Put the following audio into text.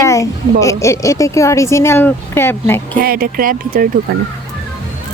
বড়। এটা কি অরিজিনাল ক্র্যাব নাকি? হ্যাঁ, এটা ক্র্যাব ভিতরে ঢোকানো।